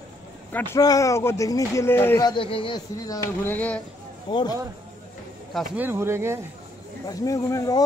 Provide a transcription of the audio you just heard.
कटरा को देखने के लिए। कटरा देखेंगे, श्रीनगर घूमेंगे और कश्मीर घूमेंगे। कश्मीर घूमेंगे।